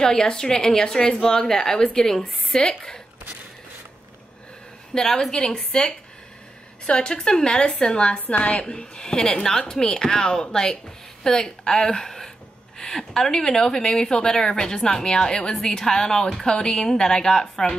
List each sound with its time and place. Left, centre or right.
0.0 s a woman's voice: centre
4.9 s a woman's voice: centre